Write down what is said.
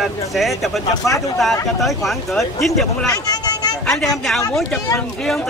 Sẽ chụp hình chụp phá chúng ta cho tới khoảng cỡ 9 giờ 45. Anh em nào muốn chụp hình riêng.